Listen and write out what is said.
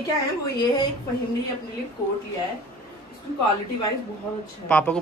क्या है वो ये है, एक फहीम ने अपने लिए कोट लिया है, इसकी क्वालिटी वाइज बहुत अच्छा है। पापा को।